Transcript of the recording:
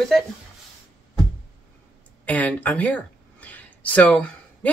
With it. And I'm here. So, yeah.